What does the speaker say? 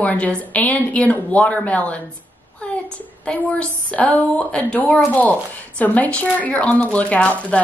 Oranges and in watermelons. What? They were so adorable. So make sure you're on the lookout for those.